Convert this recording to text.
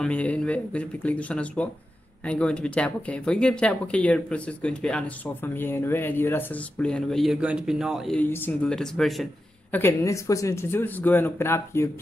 From here, anyway, I'm going to be click this one as well and going to be tap OK. If you get tap OK, your process is going to be uninstalled from here anyway, and you're successfully anyway. You're going to be not using the latest version. Okay, the next question to do is go and open up your